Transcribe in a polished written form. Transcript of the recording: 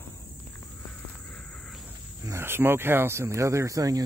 The smokehouse and the other thing